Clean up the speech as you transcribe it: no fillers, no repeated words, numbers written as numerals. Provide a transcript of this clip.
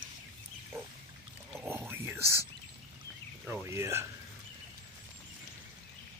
Oh, yes. Oh, yeah.